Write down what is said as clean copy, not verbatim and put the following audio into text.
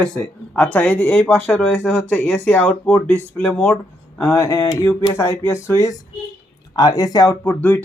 রয়েছে। আচ্ছা, এই পাশে রয়েছে হচ্ছে AC output, display mode, UPS, IPS switch আর এসি আউটপুট দুইটা।